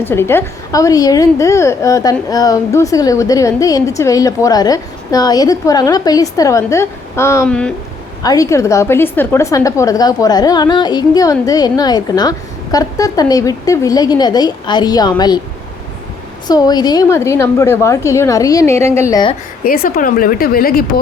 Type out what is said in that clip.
சொல்லிட்டு அவர் எழுந்து தன் தூசுகளை உதறி வந்து எந்திரிச்சு வெளியில் போகிறாரு. எதுக்கு போகிறாங்கன்னா, பெலிஸ்தரை வந்து அழிக்கிறதுக்காக, பெலிஸ்தர் கூட சண்டை போடுறதுக்காக போகிறாரு. ஆனால் இங்கே வந்து என்ன ஆயிருக்குன்னா, கர்த்தர் தன்னை விட்டு விலகினதை அறியாமல். ஸோ இதே மாதிரி நம்மளுடைய வாழ்க்கையிலையும் நிறைய நேரங்களில் ஏசப்பா நம்மளை விட்டு விலகி.